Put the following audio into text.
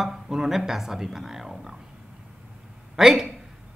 उन्होंने पैसा भी बनाया होगा, राइट।